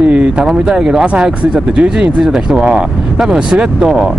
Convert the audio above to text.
頼みたいけど朝早く着いちゃって11時に着いちゃった人は、多分しれっと。